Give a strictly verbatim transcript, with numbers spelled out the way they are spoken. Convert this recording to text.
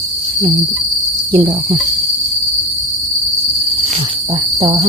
นี่กินดอกนะ ไปต่อ